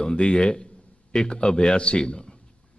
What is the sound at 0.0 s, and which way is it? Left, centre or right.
A man's voice, left.